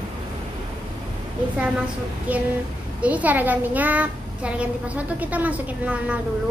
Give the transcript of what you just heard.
Bisa masukin, jadi cara ganti password tuh kita masukin 00 dulu.